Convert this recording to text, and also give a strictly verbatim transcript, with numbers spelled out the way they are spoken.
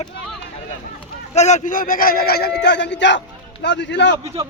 চল চল, পিছনে বেগাই বেগাই, জাঙ্গি যা, জাঙ্গি যা, লাভ দিছি লাভ।